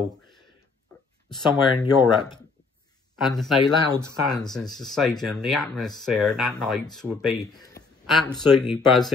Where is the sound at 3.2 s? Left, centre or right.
Centre.